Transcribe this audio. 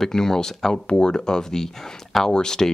Numerals outboard of the hour station.